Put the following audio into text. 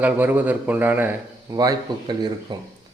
வருவதற்குண்டான வாய்ப்புகள் இருக்கும்.